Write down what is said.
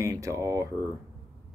To all her.